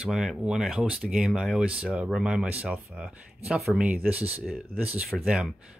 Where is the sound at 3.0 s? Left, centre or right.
Centre.